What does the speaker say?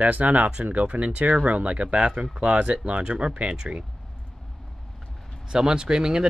That's not an option, go for an interior room like a bathroom, closet, laundry room, or pantry. Someone screaming in the